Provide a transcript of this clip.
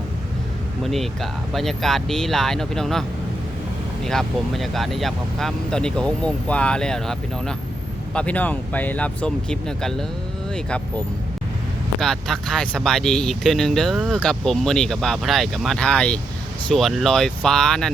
มื้อนี้ก็บรรยากาศดีหลายเนาะพี่น้องเนาะ นี่ครับผม บรรยากาศในยามค่ำๆ ตอนนี้ก็ 6 โมงกว่าแล้วนะครับพี่น้องเนาะ พาพี่น้องไปรับชมคลิปนั้นกันเลยครับผม ก็ทักทายสบายดีอีกเทื่อหนึ่งเด้อครับผม มื้อนี้ก็บ่าวผู้ไทยก็มาถ่ายสวนลอยฟ้านั่น